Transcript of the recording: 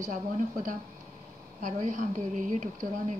زبان خودم برای همدوره‌ای دکترا.